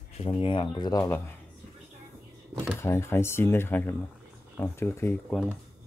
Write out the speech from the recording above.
是什么营养不知道了，是含锌的，是含什么？啊，这个可以关了。